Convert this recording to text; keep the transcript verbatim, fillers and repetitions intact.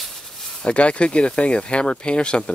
A guy could get a thing of hammered paint or something.